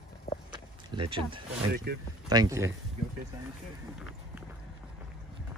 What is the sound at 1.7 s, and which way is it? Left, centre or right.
Speech, right.